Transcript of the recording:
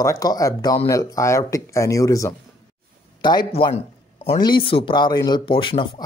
Thoracoabdominal aortic aneurysm. Type 1. Only suprarenal portion of